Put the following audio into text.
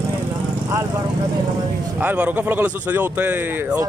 Álvaro Canela me dice. Álvaro, ¿qué fue lo que le sucedió a usted?